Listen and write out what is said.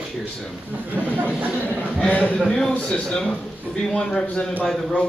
Here soon. And the new system will be one represented by the row.